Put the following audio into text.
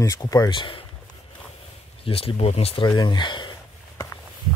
Искупаюсь, если будет настроение.